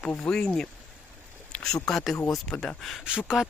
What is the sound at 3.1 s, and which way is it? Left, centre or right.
Speech, centre.